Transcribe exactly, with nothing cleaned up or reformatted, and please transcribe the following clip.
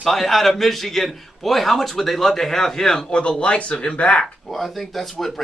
Out of Michigan. Boy, how much would they love to have him or the likes of him back? Well, I think that's what